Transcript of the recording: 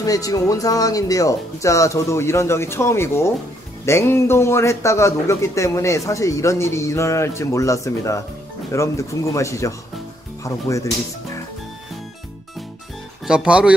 지금 온 상황인데요. 진짜 저도 이런 적이 처음이고 냉동을 했다가 녹였기 때문에 사실 이런 일이 일어날지 몰랐습니다. 여러분들 궁금하시죠? 바로 보여드리겠습니다. 자, 바로.